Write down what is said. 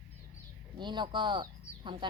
นี้เราก็ทำการ